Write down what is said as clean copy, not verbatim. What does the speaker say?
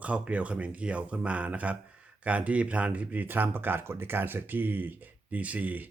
เข้าเกลียวเขมงเกลียวขึ้นมานะครับ การที่ประธานาธิบดีทรัมป์ประกาศกฎอัยการศึกที่ดีซี